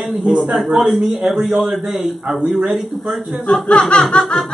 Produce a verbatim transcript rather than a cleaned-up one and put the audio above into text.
He started calling me every other day. Are we ready to purchase?